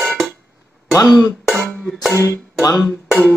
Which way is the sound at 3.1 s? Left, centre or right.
Centre.